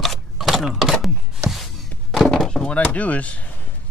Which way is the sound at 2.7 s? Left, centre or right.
Left.